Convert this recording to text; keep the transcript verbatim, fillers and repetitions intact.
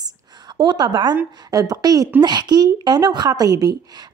وطبعا بقيت نحكي أنا وخطيبي.